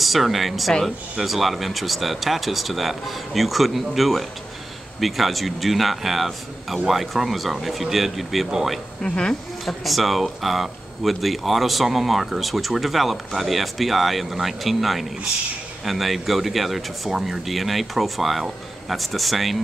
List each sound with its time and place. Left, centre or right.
0.0 s speech: centre
9.0 s speech: left
9.3 s speech: centre